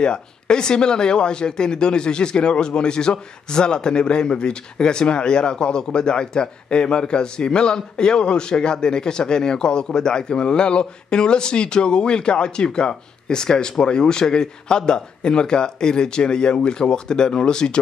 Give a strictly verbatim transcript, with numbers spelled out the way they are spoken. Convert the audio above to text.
A C Milan ayaa waxay sheegtay inay doonayso heshiiska inay u cusboonaysiiso Zlatan Ibrahimovic. Agaasimaha ciyaaraha kooxda kubadda cagta ee markaasi Milan ayaa wuxuu sheegay hadda inay ka shaqeynayaan kooxda kubadda cagta Milanello inuu la sii joogo wiilka cajiibka. Sky Sport ayuu u sheegay hadda in markaa ay rajeynayaan wiilka waqti dheer inuu la sii joogo.